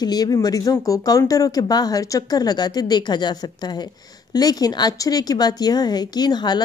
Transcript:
के लिए भी मरीजों को काउंटरों के बाहर चक्कर लगाते देखा जा सकता है। लेकिन आश्चर्य की बात यह है कि इन हालात।